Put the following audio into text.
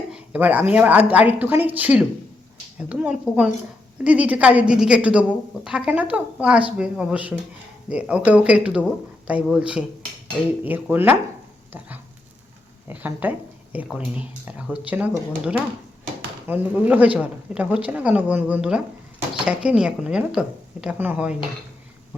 এবার আমি আবার আর একটুখানি ছিল, একদম অল্প, দিদিকে কাজের দিদিকে একটু দেবো, ও থাকে না তো, ও আসবে অবশ্যই, ওকে ওকে একটু দেবো, তাই বলছি। এই ইয়ে করলাম, তারা এখানটায় এ করিনি, তারা হচ্ছে না গো বন্ধুরা। অন্যগুলো হয়েছে ভালো, এটা হচ্ছে না কেন বন্ধুরা? সেকেনি এখনও, জানো তো, এটা এখনও হয়নি।